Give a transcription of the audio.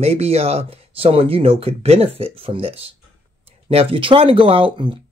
Maybe someone you know could benefit from this. Now, if you're trying to go out and